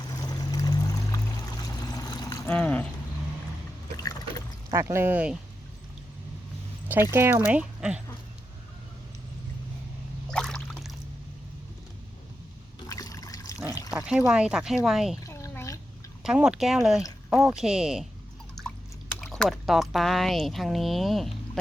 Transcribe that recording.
ตักเลย ใช้แก้วไหมอ่ะ ตักให้ไว ตักให้ไว แค่นี้ไหม ทั้งหมดแก้วเลย โอเค ขวดต่อไปทางนี้